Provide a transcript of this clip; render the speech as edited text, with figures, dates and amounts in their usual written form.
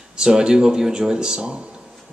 So I do hope you enjoy this song.